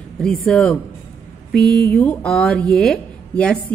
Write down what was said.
Reserve. PURASERVE.